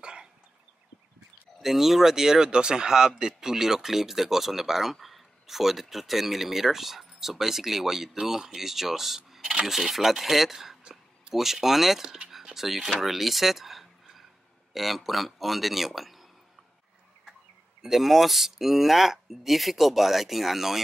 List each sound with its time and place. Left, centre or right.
0.0 s a sound: centre
1.6 s speech: centre
9.4 s coin: centre
9.7 s speech: centre
10.8 s a sound: right
11.3 s speech: centre
17.8 s speech: centre